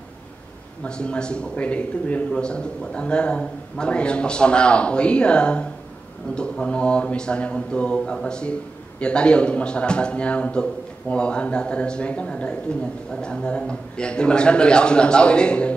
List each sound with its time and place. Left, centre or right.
0.8 s a man's voice: centre